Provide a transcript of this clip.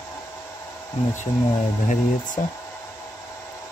Начинает греться.